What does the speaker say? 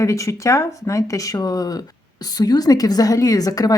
Відчуття, знаєте, що союзники взагалі закривають.